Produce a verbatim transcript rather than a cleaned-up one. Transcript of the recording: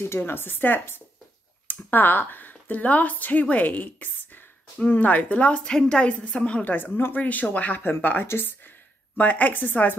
Doing lots of steps. But the last two weeks, no, the last ten days of the summer holidays, I'm not really sure what happened, but I just, my exercise